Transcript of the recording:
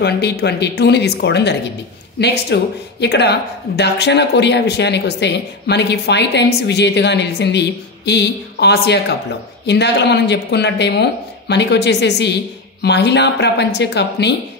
2022ని తీసుకోవడం జరిగింది. నెక్స్ట్ ఇక్కడ దక్షిణ కొరియా విషయానికి వస్తే మనకి 5 టైమ్స్ విజేతగా నిలిచింది ఈ ఆసియా కప్లో. ఇందాకలా మనం చెప్పుకున్నట్టేమో మనకి వచ్చేసేసి మహిళా ప్రపంచ కప్ని